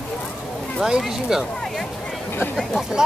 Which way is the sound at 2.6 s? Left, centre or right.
Centre.